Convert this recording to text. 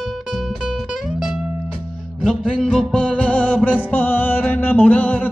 No tengo palabras para enamorar.